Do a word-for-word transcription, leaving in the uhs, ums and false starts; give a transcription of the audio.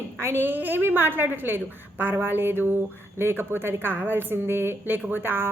ఆయన ఏమీ మాట్లాడట్లేదు. పర్వాలేదు, లేకపోతే అది కావాల్సిందే, లేకపోతే.